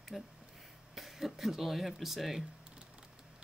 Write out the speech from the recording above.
That's all I have to say.